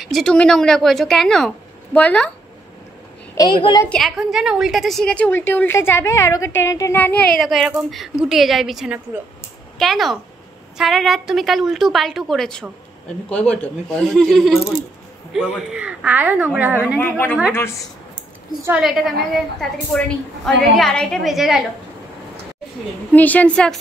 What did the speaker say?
যে তুমি নোংরা করেছো কেন বলো? এইগুলো এখন যেন উল্টাতে শিখেছে, উল্টে উল্টে যাবে আর ওকে টেনে টেনে আনি, আর এই দেখো এরকম গুটিয়ে যায় বিছানা পুরো। কেন সারা রাত তুমি কাল উল্টু পাল্টু করেছো? আমি করবো তো, আমি করবো। আরো নোংরা হবে না ঘর? চলো এটাকে আমি আগে তাড়াতাড়ি করে নিই, অলরেডি 2:30 বেজে গেল। Mission success.